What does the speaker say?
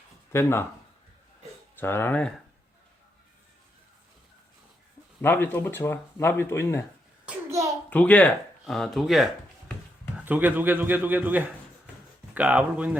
됐나? 잘하네. 나비 또 붙여봐. 나비 또 있네. 두 개. 두 개. 아, 두 개. 두 개, 두 개, 두 개, 두 개, 두 개. 까불고 있네.